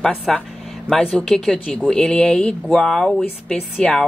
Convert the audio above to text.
Passar. Mas o que que eu digo? Ele é igual o especial.